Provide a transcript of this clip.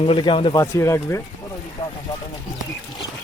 জঙ্গলে কি আমাদের বাঁচিয়ে রাখবে?